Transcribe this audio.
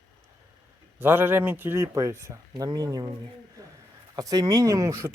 Зараз ремінь тіліпається на мінімумі. А цей мінімум, що